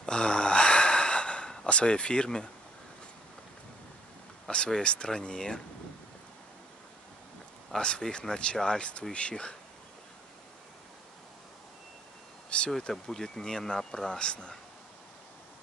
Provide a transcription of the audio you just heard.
О своей фирме, о своей стране, о своих начальствующих. Все это будет не напрасно.